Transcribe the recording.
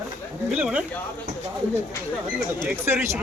Ex-service.